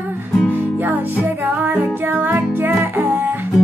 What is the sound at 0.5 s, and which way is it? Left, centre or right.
Music, right.